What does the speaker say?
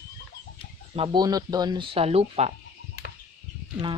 Mabunot doon sa lupa.